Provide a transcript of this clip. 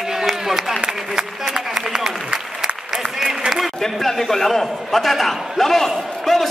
Muy importante, representando a Castellón. Excelente, muy templando y con la voz. Patata, la voz. Vamos.